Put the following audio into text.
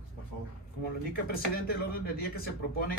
Por favor. Como lo indica el presidente, el orden del día que se propone.